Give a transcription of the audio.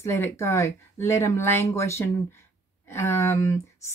Let it go. Let them languish and